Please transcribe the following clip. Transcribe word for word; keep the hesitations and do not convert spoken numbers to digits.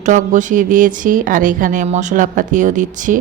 টক বসিয়ে দিয়েছি, আর এখানে মশলাপাতিও দিচ্ছি।